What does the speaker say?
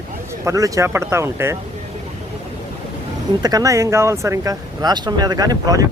పనులు చేపడతా ఉంటే ఇంతకన్నా ఏం కావాలి సార్? ఇంకా రాష్ట్రం మీద కానీ ప్రాజెక్ట్.